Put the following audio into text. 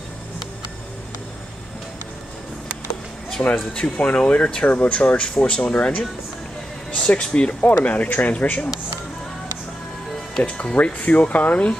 This one has the 2.0 liter turbocharged 4-cylinder engine, 6-speed automatic transmission. Gets great fuel economy.